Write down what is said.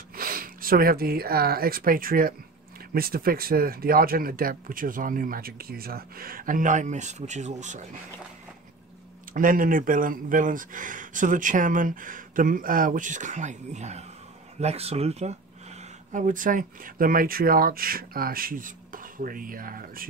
So we have the Expatriate, Mr. Fixer, the Argent Adept, which is our new magic user, and Nightmist, which is also. And then the new villains. So the Chairman, which is kind of like, you know, Lex Luthor, I would say. The Matriarch, she's pretty.